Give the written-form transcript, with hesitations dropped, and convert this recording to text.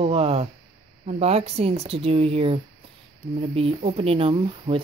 Unboxings to do here. I'm going to be opening them with